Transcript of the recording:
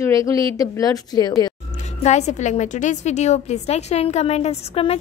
To regulate the blood flow. Guys, if you like my today's video, please like, share and comment and subscribe my